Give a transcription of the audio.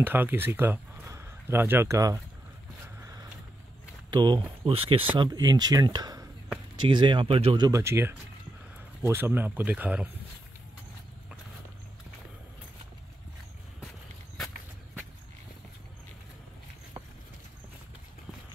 था किसी का, राजा का, तो उसके सब एंशिएंट चीज़ें यहाँ पर जो जो बची है वो सब मैं आपको दिखा रहा हूँ।